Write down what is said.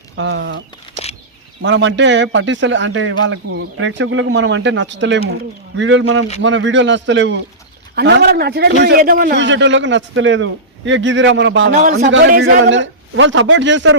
మనం అంటే పట్టిస్తలే, అంటే వాళ్ళకు ప్రేక్షకులకు మనం అంటే నచ్చుతలేము. వీడియోలు మన వీడియోలు నచ్చతలేవు. అన్న, వాళ్ళకి నచ్చడం చేద్దామన్నా. చూసేటోళ్ళకు నచ్చుతలేదు. ఇక గిదిరా మన బాధ. అన్న, వాళ్ళు support అందుకని వీడియోలు అనేది వాళ్ళు సపోర్ట్ చేస్తారు.